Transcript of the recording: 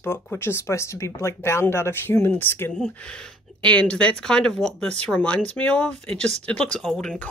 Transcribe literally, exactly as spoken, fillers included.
Book, which is supposed to be like bound out of human skin. And that's kind of what this reminds me of. It just, it looks old and